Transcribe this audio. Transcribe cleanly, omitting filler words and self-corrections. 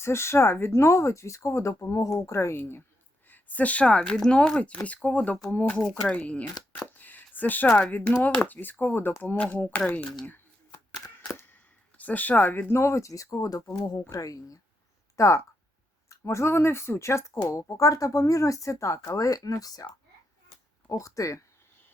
США відновить військову допомогу Україні. США відновить військову допомогу Україні. США відновить військову допомогу Україні. США відновить військову допомогу Україні. Так. Можливо, не всю, частково. По карта помірності так, але не вся. Ух ти.